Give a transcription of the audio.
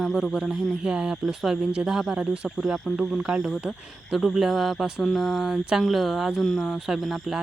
बरोबर नाही ना. हे आहे आपलं सोयाबीन जे 10-12 दिवसापूर्वी आपण डुबून काढलं होतं, तर डुबल्यापासून चांगलं अजून सोयाबीन आपलं.